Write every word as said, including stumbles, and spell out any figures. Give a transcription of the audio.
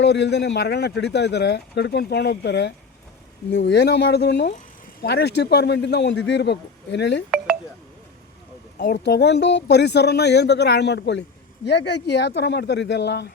ಅವ್ರು ಇಲ್ದೇ ಮರಗಳನ್ನ ಕಡಿತಾ ಇದ್ದಾರೆ, ಕಡ್ಕೊಂಡು ತೊಗೊಂಡೋಗ್ತಾರೆ. ನೀವು ಏನೋ ಮಾಡಿದ್ರು ಫಾರೆಸ್ಟ್ ಡಿಪಾರ್ಟ್ಮೆಂಟಿಂದ ಒಂದು ಇದು ಇರಬೇಕು. ಏನು ಹೇಳಿ, ಅವ್ರು ತೊಗೊಂಡು ಪರಿಸರನ ಏನು ಬೇಕಾದ್ರೂ ಹಾಳು ಮಾಡ್ಕೊಳ್ಳಿ. ಏಕೈಕಿ ಯಾವ ಥರ ಮಾಡ್ತಾರೆ ಇದೆಲ್ಲ?